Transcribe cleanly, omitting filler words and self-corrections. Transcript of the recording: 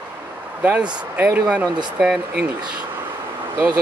Does everyone understand English? Those